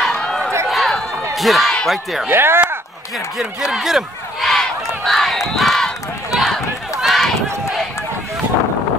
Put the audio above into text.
Get him right there. Yeah! Get him, get him, get him, get him.